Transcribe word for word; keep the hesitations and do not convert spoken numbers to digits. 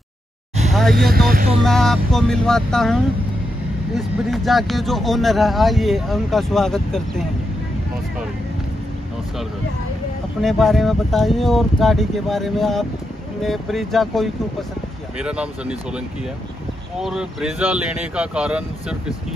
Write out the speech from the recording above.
आइए दोस्तों, मैं आपको मिलवाता हूँ इस ब्रीजा के जो ओनर है, आइए उनका स्वागत करते हैं। नमस्कार, नमस्कार सर। अपने बारे में बताइए और गाड़ी के बारे में, आपने ब्रीजा को ही क्यों पसंद किया? मेरा नाम सनी सोलंकी है और ब्रेजा लेने का कारण सिर्फ इसकी।